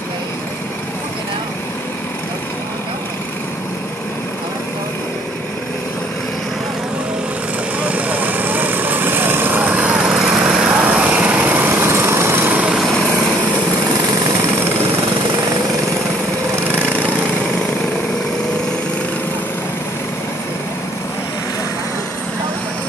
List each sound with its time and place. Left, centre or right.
7.8 s vehicle: centre